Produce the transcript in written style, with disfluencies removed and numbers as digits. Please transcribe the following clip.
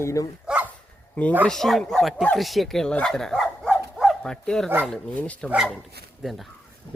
മീനും മീൻ കൃഷിയും പട്ടിക്കൃഷിയൊക്കെ ഉള്ള ഒരുത്തനാ. പട്ടി പറഞ്ഞാൽ മീൻ ഇഷ്ടം പോലെ ഉണ്ട്. ഇതേണ്ട.